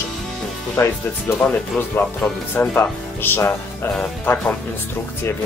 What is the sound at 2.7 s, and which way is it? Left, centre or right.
Speech, left.